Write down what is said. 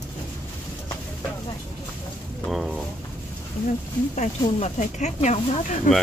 Wow. Tay thun mà thấy khác nhau hết.